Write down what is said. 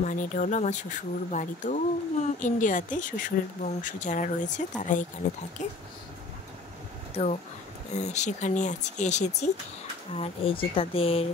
মানে এটা হলো আমার শ্বশুর বাড়ি। তো ইন্ডিয়াতে শ্বশুরের বংশ যারা রয়েছে তারা এখানে থাকে। তো সেখানে আজকে এসেছি। আর এই যে তাদের।